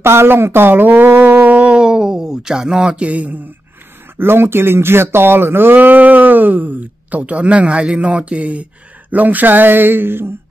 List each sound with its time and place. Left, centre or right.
0.0 s speech: right
4.2 s speech: right
5.8 s speech: right